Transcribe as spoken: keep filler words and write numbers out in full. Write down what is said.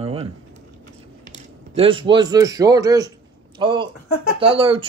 I win. This was the shortest oh, Othello.